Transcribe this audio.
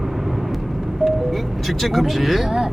응? 직진 금지.